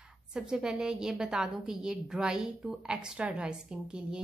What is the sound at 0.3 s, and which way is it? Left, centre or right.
Speech, centre.